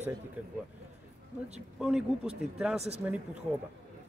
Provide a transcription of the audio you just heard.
Усети какво е. Значи, пълни глупости. Трябва да се смени подхода.